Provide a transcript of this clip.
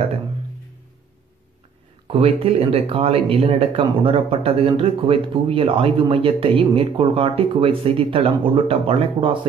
குவைத்தில் இன்று காலை நிலநடுக்கம் உணரப்பட்டது என்று குவைத் புவியியல் ஆய்வு மையத்தை மேற்கோள் காட்டி குவைத் செய்தித்தளம் உள்ளிட்ட வளைகுடா.